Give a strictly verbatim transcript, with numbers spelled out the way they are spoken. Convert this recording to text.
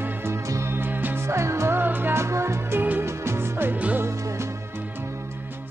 Soy loca por ti, soy loca.